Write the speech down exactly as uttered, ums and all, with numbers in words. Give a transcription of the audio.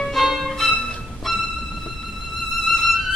(no speech)